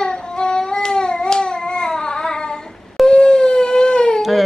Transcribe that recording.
Ay,